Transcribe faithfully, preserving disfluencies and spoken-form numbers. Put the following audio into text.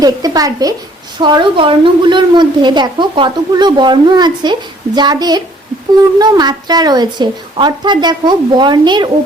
দেখতে পারবে স্বরবর্ণগুলোর মধ্যে দেখো কতগুলো বর্ণ আছে যাদের পূর্ণ মাত্রা রয়েছে, অর্থাৎ দেখো বর্ণের।